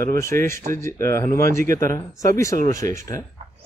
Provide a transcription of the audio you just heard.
सर्वश्रेष्ठ हनुमान जी के तरह सभी सर्वश्रेष्ठ है।